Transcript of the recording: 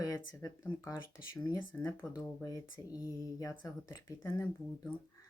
Ви там кажете, що мені це не подобається і я цього терпіти не буду.